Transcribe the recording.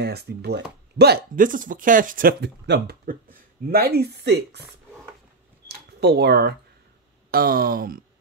Nasty butt. But this is for cash stuff number 96 for.